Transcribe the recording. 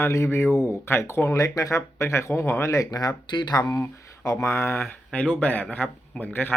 รีวิวไขควงเล็กนะครับ เป็นไขควงหัวแม่เหล็กนะครับ ที่ทำออกมาในรูปแบบนะครับ เหมือนคล้าย